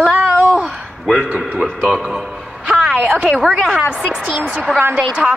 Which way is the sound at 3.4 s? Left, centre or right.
Centre.